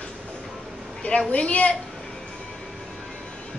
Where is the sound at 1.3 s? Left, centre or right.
Left.